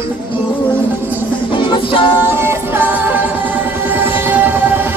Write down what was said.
My.